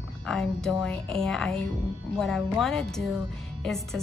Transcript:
I'm doing. And what I want to do is to